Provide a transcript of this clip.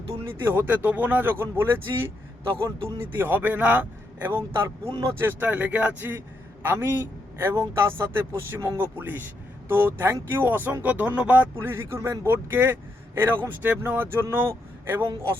দুর্নীতি হতে দেবো না যখন বলেছি তখন দুর্নীতি হবে না এবং তার পূর্ণ চেষ্টায় লেগে আছি আমি এবং তার সাথে পশ্চিমবঙ্গ পুলিশ। তো thank you, অসংখ্য ধন্যবাদ পুলিশ রিক্রুটমেন্ট বোর্ডকে এরকম স্টেপ নেওয়ার জন্য এবং।